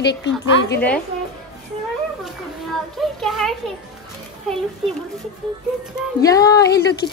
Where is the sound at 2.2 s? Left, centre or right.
Centre.